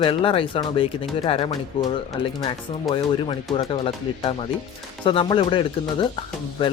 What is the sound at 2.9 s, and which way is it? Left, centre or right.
Speech, centre.